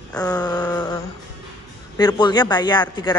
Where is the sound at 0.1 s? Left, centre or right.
Centre.